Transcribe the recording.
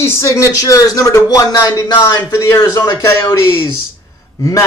Signatures, number to 199 for the Arizona Coyotes, Matt.